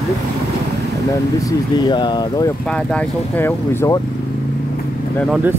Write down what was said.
And then this is the Royal Paradise Hotel Resort. And then on this